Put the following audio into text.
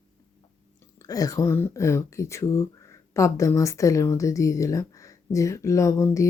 এখন কিছু পাবদা মাছ তেলের মধ্যে দিয়ে দিলাম। যে লবণ দিয়ে।